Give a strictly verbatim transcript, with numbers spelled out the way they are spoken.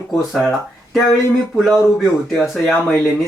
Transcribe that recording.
कोसळला. त्यावेळी मी पुलावर उभे होते, असं या महिलेने.